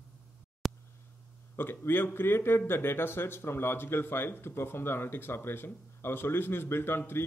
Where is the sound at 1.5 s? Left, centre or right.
Left.